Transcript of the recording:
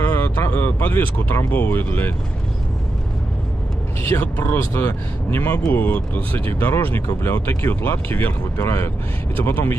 Подвеску трамбовывают, блядь. Я вот просто не могу вот с этих дорожников, бля, вот такие вот латки вверх выпирают. И ты потом